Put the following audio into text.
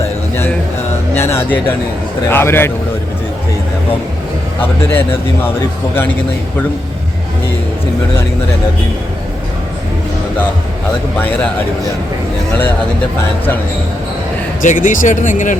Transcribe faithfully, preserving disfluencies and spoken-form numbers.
ആയിരുന്നു. ഞാൻ ആ, ഞാൻ ആദ്യമായിട്ടാണ് ഇത്രയും അവരുമായിട്ട് ആൾക്കാരുടെ കൂടെ ഒരുമിച്ച് ചെയ്യുന്നത്. അപ്പം അവരുടെ ഒരു എനർജിയും അവരിപ്പോൾ കാണിക്കുന്ന, ഇപ്പോഴും ഈ സിനിമയോട് കാണിക്കുന്ന ഒരു എനർജിയും ഉം, എന്താ, അതൊക്കെ ഭയങ്കര അടിപൊളിയാണ്. ഞങ്ങൾ അതിന്റെ ഫാൻസാണ് ഞങ്ങൾ. ജഗദീഷ് ചേട്ടൻ എങ്ങനെ?